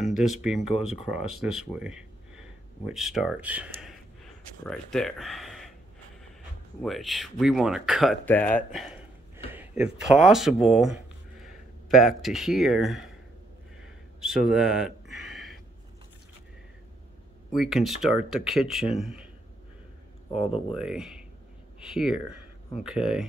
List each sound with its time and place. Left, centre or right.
0.0 s speech: centre
6.8 s speech: centre
14.2 s a sound: centre
17.5 s speech: centre
20.3 s speech: left
20.7 s speech: centre